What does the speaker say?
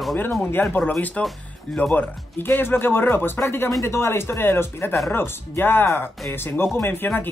El gobierno mundial, por lo visto, lo borra. ¿Y qué es lo que borró? Pues prácticamente toda la historia de los Piratas Rocks. Ya Sengoku menciona que